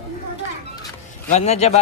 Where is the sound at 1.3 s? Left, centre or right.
Left.